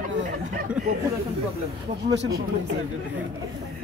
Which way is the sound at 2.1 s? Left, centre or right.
Right.